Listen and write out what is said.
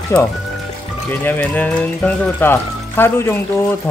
왜냐면은 평소보다 하루 정도 더.